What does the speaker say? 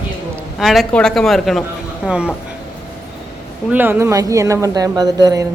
அடக்க உடக்கமாக இருக்கணும். ஆமாம், உள்ளே வந்து மகி என்ன பண்ணுறான்னு பார்த்துட்டு வரேன்.